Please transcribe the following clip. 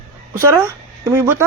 Usara? Imo ibutang?